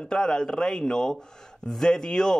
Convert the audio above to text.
Entrar al reino de Dios.